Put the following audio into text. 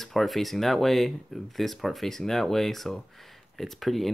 Part facing that way, this part facing that way, so it's pretty.